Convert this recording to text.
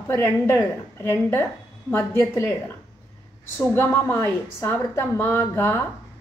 അപ്പോൾ രണ്ട് എഴുതണം, രണ്ട് മധ്യത്തിൽ എഴുതണം. സുഗമമായി സാവൃത്തം മാ ഗ.